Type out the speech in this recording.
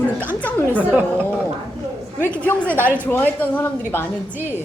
깜짝 놀랐어요. 왜 이렇게 평소에 나를 좋아했던 사람들이 많은지.